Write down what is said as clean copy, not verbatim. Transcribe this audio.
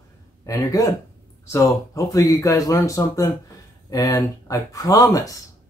And you're good. So hopefully you guys learned something, and I promise.